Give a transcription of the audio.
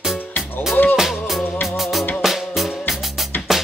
Oh.